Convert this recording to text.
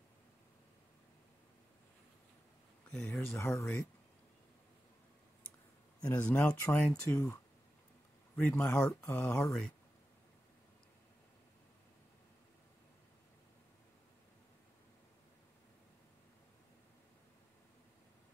Okay, here's the heart rate. And is now trying to read my heart rate.